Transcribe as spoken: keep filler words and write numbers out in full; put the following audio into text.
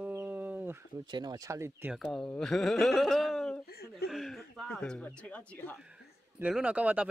Lúc chế nó mà cha đi tiệt có. Lúc nào có vào.